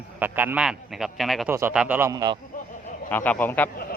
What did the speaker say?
ประกันม่านนะครับจังไรก็โทรสอบถามต่อรองมึงเอา เอาครับผมครับ